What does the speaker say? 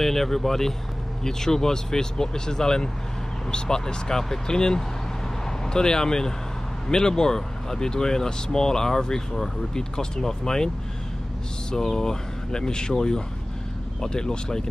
Everybody, YouTubers, Facebook, this is Alan from Spotless Carpet Cleaning. Today I'm in Middleborough. I'll be doing a small RV for a repeat customer of mine. So let me show you what it looks like.